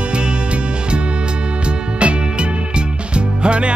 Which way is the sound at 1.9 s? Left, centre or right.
Right.